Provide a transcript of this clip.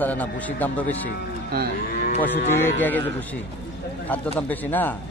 না, ভুসির দাম তো বেশি। হ্যাঁ, 65 টাকা কেজি ভুসি, খাদ্য দাম বেশি না।